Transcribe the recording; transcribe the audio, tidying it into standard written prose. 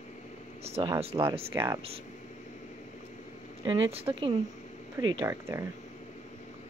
Still has a lot of scabs. And it's looking pretty dark there.